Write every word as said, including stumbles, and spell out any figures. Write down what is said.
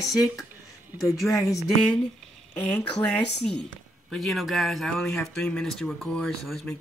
Sick, The Dragon's Den, and Class C. But you know, guys, I only have three minutes to record, so let's make